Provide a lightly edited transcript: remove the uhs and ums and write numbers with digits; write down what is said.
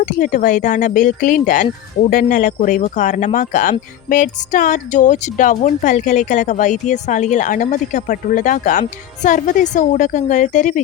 78 வயதான bill Clinton உடல்நலக் குறைவு காரணமாக மெட்ஸ்டார் ஜோர்ஜ் டவுன் பல்கலைக்கழக வைத்தியசாலையில் அனுமதிக்கப்பட்டுள்ளதாக சர்வதேச ஊடகங்கள் தெரிவிக்கின்றன.